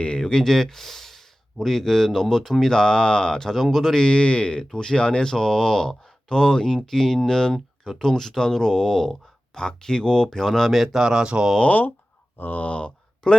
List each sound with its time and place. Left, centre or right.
0.2 s speech: centre
3.5 s speech: centre
3.9 s speech: left
10.7 s speech: centre
12.4 s speech: left
13.2 s speech: centre